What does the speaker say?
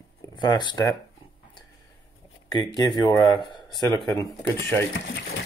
First step, give your silicone good shake.